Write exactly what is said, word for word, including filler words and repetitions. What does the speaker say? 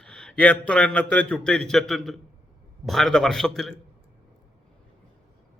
എത്ര എണ്ണത്തിനെ ചുട്ടരിച്ചിട്ടുണ്ട് ഭാരതവർഷത്തിൽ.